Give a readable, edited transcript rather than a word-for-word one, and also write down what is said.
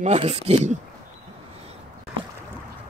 Muskie.